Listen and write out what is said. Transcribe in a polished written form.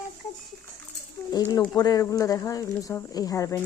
এইগুলো উপরেরগুলো দেখো, এগুলো সব এই হেয়ার ব্যান্ড।